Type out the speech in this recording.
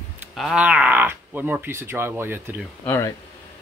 Ah, one more piece of drywall yet to do. All right.